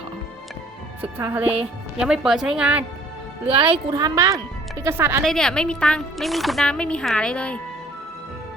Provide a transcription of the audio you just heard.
ศึกทางทะเล ยังไม่เปิดใช้งาน เหลืออะไรกูทำบ้าง เป็นกษัตริย์อะไรเนี่ย ไม่มีตังค์ไม่มีขุนนางไม่มีหาอะไรเลย